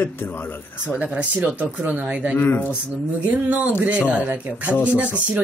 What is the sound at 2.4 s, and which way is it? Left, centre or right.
Speech, left.